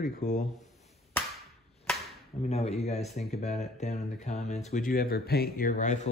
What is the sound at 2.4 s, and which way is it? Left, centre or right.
Speech, left.